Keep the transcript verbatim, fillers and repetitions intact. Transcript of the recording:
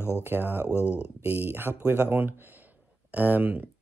Hull K R will be happy with that one. Um,